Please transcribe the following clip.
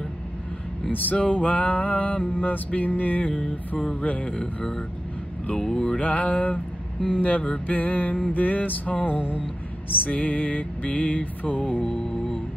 And so I must be near forever. Lord, I've never been this homesick before.